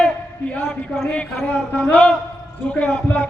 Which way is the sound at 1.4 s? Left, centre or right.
Centre.